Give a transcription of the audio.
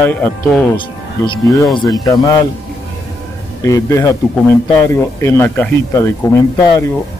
A todos los videos del canal. Deja tu comentario en la cajita de comentario.